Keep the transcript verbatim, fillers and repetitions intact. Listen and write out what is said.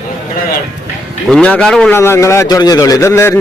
കുഞ്ഞാക്കാട് കൊണ്ടുവന്ന നിങ്ങളെ കച്ചവടം ചെയ്തോളൂ. ഇതെന്താ?